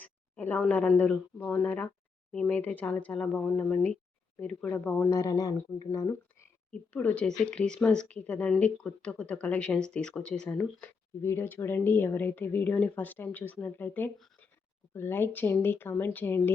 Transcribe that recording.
ఎలా ఉన్నారు అందరూ? బాగున్నారా? మేమైతే చాలా చాలా బాగున్నామండి. మీరు కూడా బాగున్నారని అనుకుంటున్నాను. ఇప్పుడు వచ్చేసి క్రిస్మస్కి కదండి, కొత్త కొత్త కలెక్షన్స్ తీసుకొచ్చేసాను. ఈ వీడియో చూడండి. ఎవరైతే వీడియోని ఫస్ట్ టైం చూసినట్లయితే ఒక లైక్ చేయండి, కామెంట్ చేయండి.